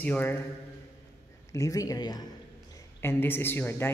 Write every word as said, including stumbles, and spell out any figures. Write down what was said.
Your living area. And this is your dining.